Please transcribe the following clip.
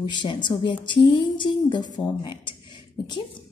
So we are changing the format. Okay.